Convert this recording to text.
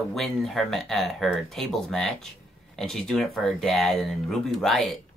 Win her tables match, and she's doing it for her dad, and then Ruby Riott.